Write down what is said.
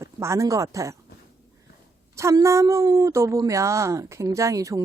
많은 것 같아요. 참나무도 보면 굉장히